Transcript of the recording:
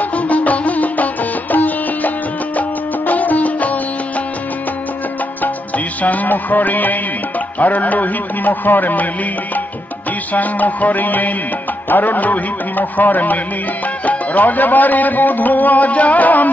দিচাং মুখৰ য়েইন আৰু লোহিত মুখৰ মিলি, দিচাং মুখৰ য়েইন আৰু লোহিত মুখৰ মিলি, ৰজাবাৰীৰ বুধুৱা যাম।